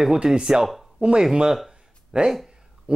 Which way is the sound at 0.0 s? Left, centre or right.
Right.